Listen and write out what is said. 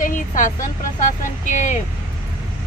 कहीं शासन प्रशासन के।